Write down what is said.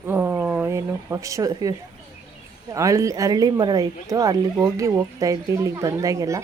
ಏನು ಅರಳಿ ಮರ ಇತ್ತು, ಅಲ್ಲಿಗೆ ಹೋಗಿ ಹೋಗ್ತಾಯಿದ್ವಿ ಇಲ್ಲಿಗೆ ಬಂದಾಗೆಲ್ಲ.